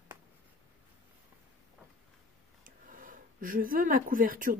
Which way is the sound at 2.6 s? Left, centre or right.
Right.